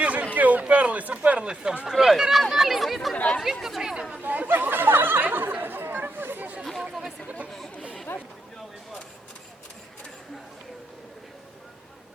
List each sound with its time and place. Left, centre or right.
0.0 s a sound: right
1.9 s speech: centre
3.2 s chatter: left
3.4 s speech: centre
4.2 s chatter: right
8.1 s chatter: left